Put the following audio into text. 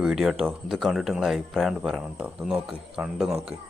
Video കേട്ടോ. ഇത് കണ്ടിട്ട് നിങ്ങളെ അഭിപ്രായം പറയണം കേട്ടോ. ഇത് നോക്ക്, കണ്ട് നോക്ക്.